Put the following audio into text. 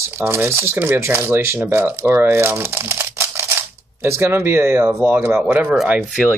It's just going to be a translation about, or a, it's going to be a vlog about whatever I feel like.